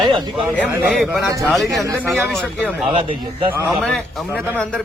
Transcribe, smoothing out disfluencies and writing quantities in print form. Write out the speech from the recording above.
એમ નહીં, પણ આ જાળીની અંદર નહીં આવી શકીએ અમે. આવા દઈએ 10 મિનિટ. અમને તમે અંદર.